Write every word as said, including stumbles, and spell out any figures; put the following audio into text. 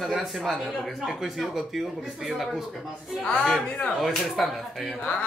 Una gran semana, porque he coincidido contigo porque estoy en la Cusco. Ah, mira. O es el estándar. Ah.